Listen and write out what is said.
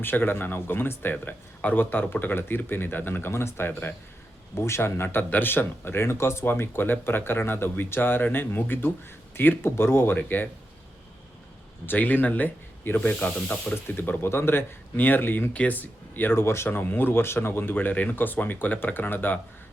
ಅಂಶಗಳನ್ನು ನಾವು ಗಮನಿಸ್ತಾ ಇದ್ರೆ, 66 ಪುಟಗಳ ತೀರ್ಪೇನಿದೆ ಅದನ್ನು ಗಮನಿಸ್ತಾ ಇದ್ರೆ, ಬಹುಶಃ ನಟ ದರ್ಶನ್ ರೇಣುಕಾಸ್ವಾಮಿ ಕೊಲೆ ಪ್ರಕರಣದ ವಿಚಾರಣೆ ಮುಗಿದು ತೀರ್ಪು ಬರುವವರೆಗೆ ಜೈಲಿನಲ್ಲೇ ಇರಬೇಕಾದಂಥ ಪರಿಸ್ಥಿತಿ ಬರ್ಬೋದು. ಅಂದರೆ nearly in case 2 ವರ್ಷನೋ 3 ವರ್ಷನೋ ಒಂದು ವೇಳೆ ರೇಣುಕಾಸ್ವಾಮಿ ಕೊಲೆ ಪ್ರಕರಣದ